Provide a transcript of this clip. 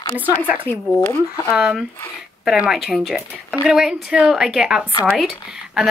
And it's not exactly warm, but I might change it. I'm gonna wait until I get outside and